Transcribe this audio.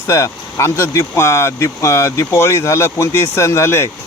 आमचं दीपावली झालं, कोणतेही सण झाले.